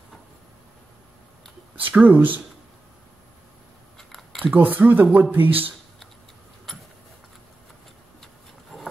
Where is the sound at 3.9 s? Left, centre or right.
Centre.